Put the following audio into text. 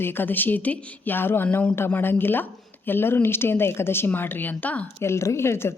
ಏಕಾದಶಿ ಐತಿ, ಯಾರೂ ಅನ್ನ ಊಟ ಮಾಡೋಂಗಿಲ್ಲ, ಎಲ್ಲರೂ ನಿಷ್ಠೆಯಿಂದ ಏಕಾದಶಿ ಮಾಡಿರಿ ಅಂತ ಎಲ್ರಿಗೂ ಹೇಳ್ತಿರ್ತಾರೆ.